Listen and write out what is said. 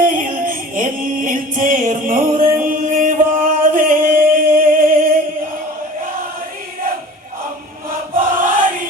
എന്നിൽ ചേർന്നുറങ്ങ് വാവേ. അമ്മ പാടി.